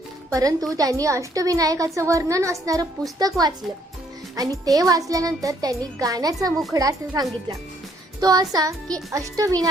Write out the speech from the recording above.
परंतु त्यांनी अष्टविनायकाचं वर्णन असणारं पुस्तक वाचलं आणि ते वाचल्यानंतर त्यांनी गाण्याचा मुखडा सांगितला, तो असा की.